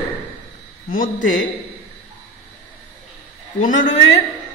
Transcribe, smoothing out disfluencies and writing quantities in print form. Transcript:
মধ্যে 15 এর